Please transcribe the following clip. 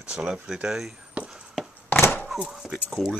It's a lovely day. Whew, a bit cooler.